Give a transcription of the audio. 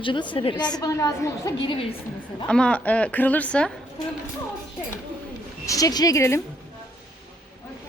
Severiz. İleride bana lazım olursa geri verirsin mesela. Ama kırılırsa Kırılırsa o şey. Çiçekçiye girelim.